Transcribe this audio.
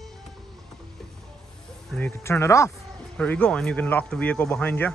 And you can turn it off. There you go. And you can lock the vehicle behind you.